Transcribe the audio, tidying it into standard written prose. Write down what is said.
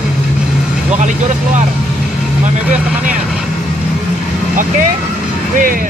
Dua kali jurus keluar sama Mebius temannya. Oke, wih.